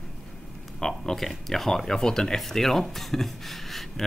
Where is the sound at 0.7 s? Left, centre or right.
Centre.